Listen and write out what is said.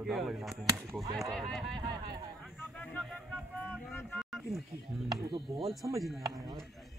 डर लगना सी को बैच आ। वो तो बॉल समझ नहीं आना यार।